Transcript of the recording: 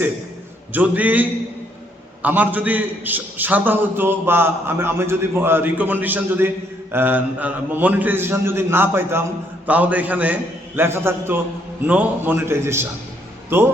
যদি আমার যদি সাদা হতো বা আমি যদি রিকমেন্ডেশন যদি মনিটাইজেশন যদি না পাইতাম, তাহলে এখানে লেখা থাকতো নো মনিটাইজেশন। তো।